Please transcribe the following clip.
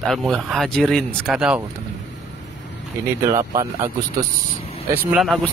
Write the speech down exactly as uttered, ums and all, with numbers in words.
Al-Muhajirin Sekadau, teman. Ini delapan Agustus, eh sembilan Agustus.